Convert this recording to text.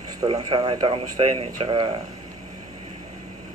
Gusto lang sana kita kamustahin eh, tsaka.